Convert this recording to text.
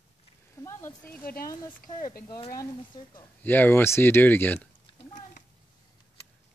Come on, let's see you go down this curb and go around in the circle. Yeah, we want to see you do it again. Come on.